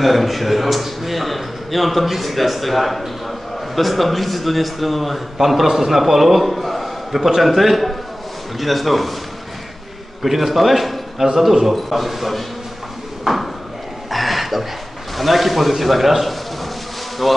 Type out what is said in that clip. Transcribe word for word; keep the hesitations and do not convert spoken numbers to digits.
Trenerem dzisiaj. Nie, nie. Nie mam tablicy bez tego. Bez tablicy to nie jest trenowanie. Pan prosto z Neapolu. Wypoczęty? Godzinę snu. Godzinę spałeś? Aż za dużo. Dobra. A na jakiej pozycji zagrasz? No.